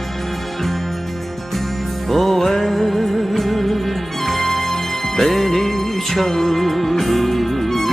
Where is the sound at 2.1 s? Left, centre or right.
Centre.